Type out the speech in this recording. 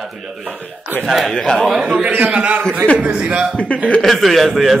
Tuya, tuya, tuya. Déjala ahí, déjala ahí. No quería ganar, no hay necesidad. Es tuya, es tuya.